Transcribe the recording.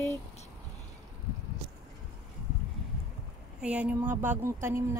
Ayan yung mga bagong tanim na.